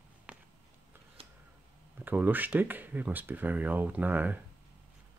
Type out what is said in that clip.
Mikael Lustig, he must be very old now.